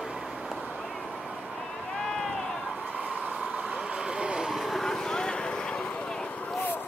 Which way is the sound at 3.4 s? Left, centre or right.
Centre.